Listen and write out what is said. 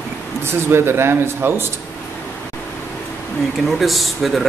This is where the RAM is housed. Now you can notice where the